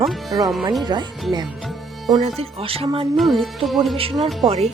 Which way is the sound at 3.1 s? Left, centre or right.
Centre.